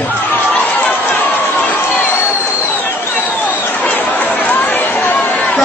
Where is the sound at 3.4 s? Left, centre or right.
Left.